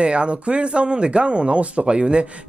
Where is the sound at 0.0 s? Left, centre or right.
Right.